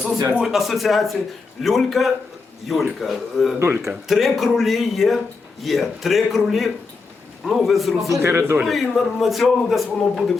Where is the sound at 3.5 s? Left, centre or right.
Right.